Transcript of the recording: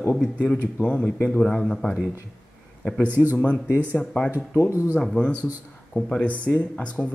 Obter o diploma e pendurá-lo na parede. É preciso manter-se a par de todos os avanços, comparecer às